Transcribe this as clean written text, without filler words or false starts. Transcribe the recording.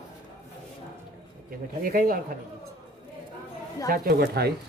एक ही और खा लीजिए। 7 4 28।